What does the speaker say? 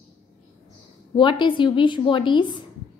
What is Ubisch bodies?